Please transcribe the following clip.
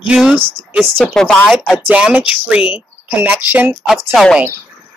Used is to provide a damage-free connection of towing.